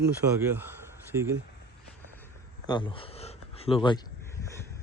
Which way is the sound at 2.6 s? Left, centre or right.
Centre.